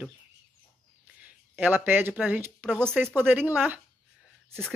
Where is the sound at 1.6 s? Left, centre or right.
Right.